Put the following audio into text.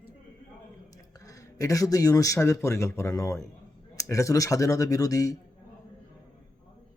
এটা শুধু ইউনূস সাহেবের পরিকল্পনা নয়, এটা ছিল স্বাধীনতা বিরোধী।